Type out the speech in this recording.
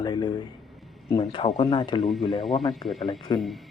อะไรเลย เหมือนเขาก็น่าจะรู้อยู่แล้วว่ามันเกิดอะไรขึ้น